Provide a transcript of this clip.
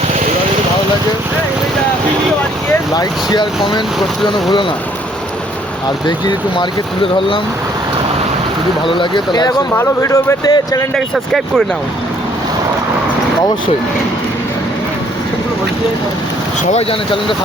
এবার যদি ভালো লাগে like share comment করতে যেন ভুলো না। আর দেখি একটু মার্কেট তুলে ধরলাম, যদি ভালো লাগে তাহলে এরকম ভালো ভিডিও পেতে চ্যানেলটাকে সাবস্ক্রাইব করে নাও। অবশ্যই সবাই জানে চ্যানেলটা।